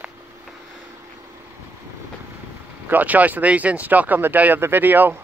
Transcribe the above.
Got a choice of these in stock on the day of the video.